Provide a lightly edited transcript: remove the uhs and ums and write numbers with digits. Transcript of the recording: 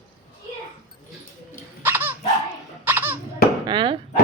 Ha?